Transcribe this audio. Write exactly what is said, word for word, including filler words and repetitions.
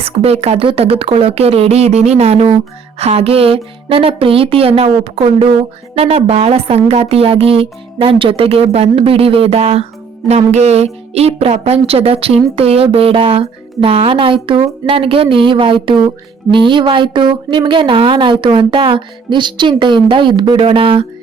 Risk ಬೇಕಾದರೂ ತೆಗೆದುಕೊಳ್ಳೋಕೆ ready ಇದ್ದೀನಿ ನಾನು. ಹಾಗೆ ನನ್ನ ಪ್ರೀತಿಯನ್ನ ಒಪ್ಕೊಂಡು ನನ್ನ ಬಾಳ ಸಂಗಾತಿಯಾಗಿ ನನ್ನ ಜೊತೆಗೆ ಬಂದ್ಬಿಡಿ ವೇದ. ನಮಗೆ ಈ ಪ್ರಪಂಚದ ಚಿಂತೆಯೇ ಬೇಡ. ನಾನಾಯ್ತು, ನನಗೆ ನೀವಾಯ್ತು, ನೀವಾಯ್ತು, ನಿಮಗೆ ನಾನಾಯ್ತು ಅಂತ ನಿಶ್ಚಿಂತೆಯಿಂದ ಇದ್ಬಿಡೋಣ.